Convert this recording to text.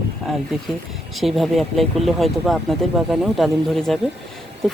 আর দেখে সেইভাবে অ্যাপ্লাই করলে হয়তো বা আপনাদের বাগানেও ডালিম ধরে যাবে। তো।